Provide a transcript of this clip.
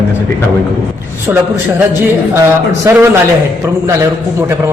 आणण्यासाठी कारवाई करू. सोलापूर शहरात जे सर्व नाले आहेत, प्रमुख नाल्यावर खूप मोठ्या प्रमाणात.